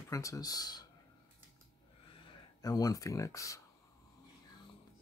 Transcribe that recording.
Princess, and 1 Phoenix.